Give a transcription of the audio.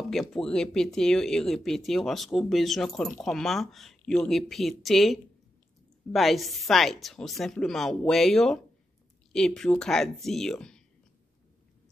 Gen pou repete yo e repete yo paske ou bezwen konn kòman yo repete by sight. Ou senpleman wè yo epi ou ka di yo.